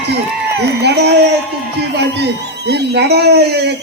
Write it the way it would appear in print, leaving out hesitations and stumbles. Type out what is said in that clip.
ही लढाई आहे तुमची माझी, ही लढाई आहे.